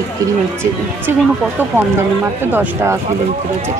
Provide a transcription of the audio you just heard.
বিক্রি হচ্ছে। উচ্ছেগুলো কত কম দামে, মাত্র 10 টাকা কিলো বিক্রি হচ্ছে।